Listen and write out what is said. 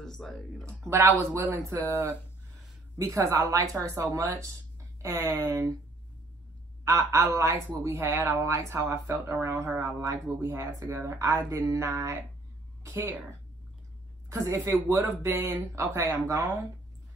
Like, you know. But I was willing to, because I liked her so much, and I liked what we had. I liked how I felt around her. I liked what we had together. I did not care. Because if it would have been, okay, I'm gone,